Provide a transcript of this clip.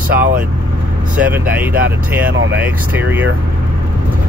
Solid 7 to 8 out of 10 on the exterior.